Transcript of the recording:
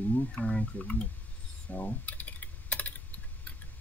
2.16.